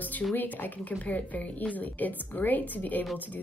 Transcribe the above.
2 weeks, I can compare it very easily. It's great to be able to do